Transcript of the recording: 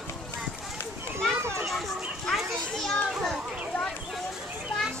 I just see all the.